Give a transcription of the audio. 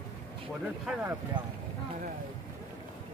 我这拍啥也不亮，拍。